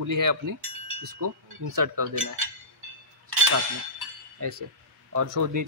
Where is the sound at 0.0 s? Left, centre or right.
Right.